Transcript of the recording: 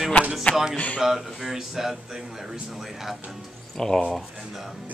Anyway, this song is about a very sad thing that recently happened. Aw. And.